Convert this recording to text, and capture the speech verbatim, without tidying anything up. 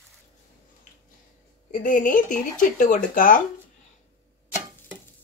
ഇതിനി തിരിച്ചിട്ട് കൊടുക്കാം.